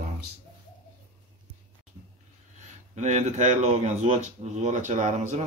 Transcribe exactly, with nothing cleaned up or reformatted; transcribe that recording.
Mana endi tayyorlab olgan zuvalachalarimizni.